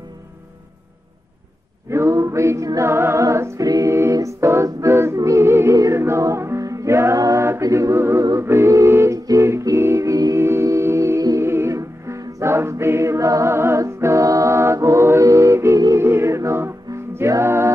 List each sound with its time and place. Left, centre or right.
1.9 s music: right
7.6 s a capella: right
8.4 s music: right